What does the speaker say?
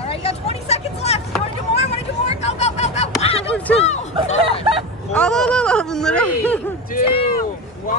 All right, you got 20 seconds left. You want to do more? Want to do more? Go, go, go, go. Ah, don't fall. Al al al al bunları. 2, 1.